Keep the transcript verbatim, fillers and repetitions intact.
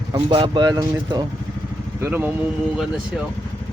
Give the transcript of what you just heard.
Ang baba lang nito oh. Pero mamumunga na siya oh.